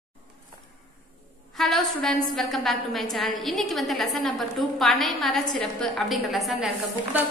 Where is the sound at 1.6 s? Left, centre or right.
Centre.